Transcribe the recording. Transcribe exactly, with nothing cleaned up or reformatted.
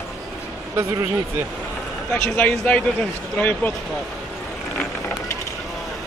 Bez różnicy. Tak się zanim znajdę, to trochę potrwa.